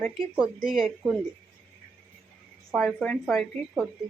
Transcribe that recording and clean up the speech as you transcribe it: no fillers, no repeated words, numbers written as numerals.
కొద్దిగా ఎక్కువ ఉంది, 5.5కి కొద్దిగా.